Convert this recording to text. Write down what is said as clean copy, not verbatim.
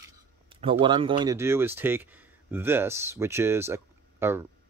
But what I'm going to do is take this, which is a